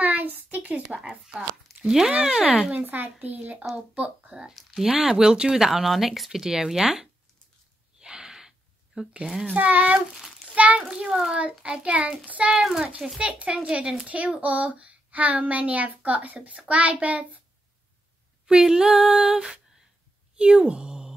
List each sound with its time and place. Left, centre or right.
0.0 s a sound: right
1.9 s speech: centre
2.7 s a child's voice: right
4.5 s speech: centre
8.0 s gasp: centre
9.5 s a child's voice: right
9.9 s a child's voice: centre
10.5 s a sound: right
10.8 s speech: centre
12.4 s speech: centre; by 17.4 s right
18.5 s speech: centre